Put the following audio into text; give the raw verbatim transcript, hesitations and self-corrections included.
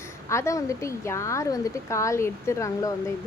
அதை வந்துட்டு யார் வந்துட்டு கால் எடுத்துடுறாங்களோ அந்த இது.